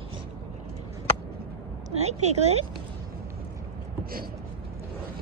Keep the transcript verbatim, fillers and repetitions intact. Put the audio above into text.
Hi, Piglet.